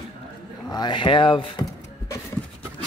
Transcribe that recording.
I have